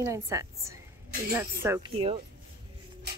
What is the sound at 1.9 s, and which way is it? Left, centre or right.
Speech, centre.